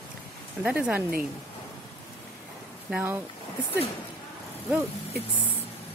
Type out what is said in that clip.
And that is our name. Now, this is it's